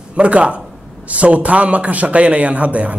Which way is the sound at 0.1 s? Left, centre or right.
Right.